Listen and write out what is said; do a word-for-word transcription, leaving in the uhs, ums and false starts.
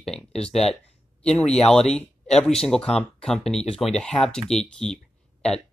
Is that in reality, every single comp- company is going to have to gatekeep at